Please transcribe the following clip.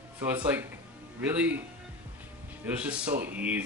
So it's like, really, it was just so easy.